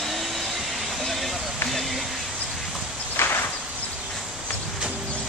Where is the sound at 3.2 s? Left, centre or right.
Left.